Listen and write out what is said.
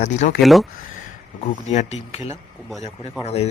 নিল, খেলো, ঘুগনি আর ডিম খেলাম, খুব মজা করে। কারণ।